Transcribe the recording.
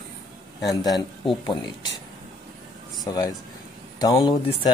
and then open it. So guys, download this